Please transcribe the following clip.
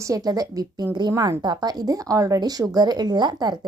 ആയിട്ടുള്ളത് വിപ്പിംഗ് ക്രീമാണ് കേട്ടോ. അപ്പോൾ ഇത് ഓൾറെഡി ഷുഗർ ഉള്ള തരത്തിൽ.